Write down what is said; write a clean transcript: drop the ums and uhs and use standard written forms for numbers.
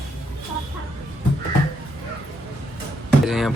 અહીંયા.